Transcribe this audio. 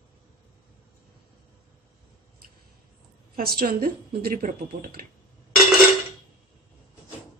First வந்து முந்திரி பருப்பு போட்டுக்கிறேன்.